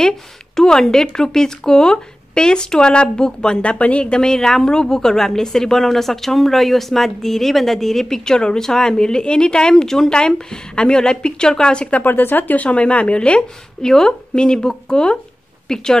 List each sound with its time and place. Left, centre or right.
0.6 s speech: centre
12.0 s speech: left
13.8 s speech: centre